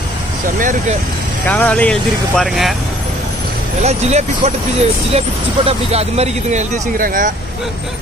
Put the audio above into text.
செம்மையா இருக்கு. கனடாலே எழுதியிருக்கு பாருங்க. எல்லாம் ஜிலேபி போட்டு ஜிலேபி பிச்சு போட்டு அப்படி அது மாதிரி இருக்குதுங்க, எழுதி வச்சுக்கிறாங்க.